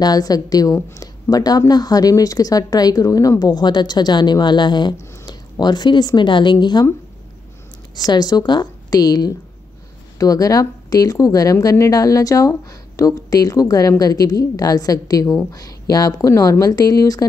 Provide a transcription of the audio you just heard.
डाल सकते हो, बट आप ना हरी मिर्च के साथ ट्राई करोगे ना बहुत अच्छा जाने वाला है। और फिर इसमें डालेंगे हम सरसों का तेल। तो अगर आप तेल को गरम करने डालना चाहो तो तेल को गरम करके भी डाल सकते हो, या आपको नॉर्मल तेल यूज़ करना।